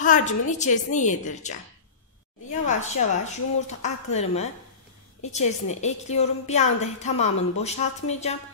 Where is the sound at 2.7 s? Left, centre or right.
Centre.